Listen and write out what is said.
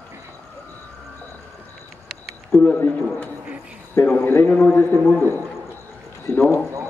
Tú lo has dicho, pero mi reino no es de este mundo. Si no,